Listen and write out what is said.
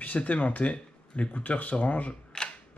Puis c'est aimanté, l'écouteur se range.